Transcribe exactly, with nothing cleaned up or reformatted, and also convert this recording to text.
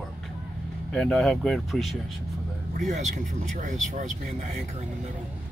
And I have great appreciation for that. What are you asking from Trey as far as being the anchor in the middle?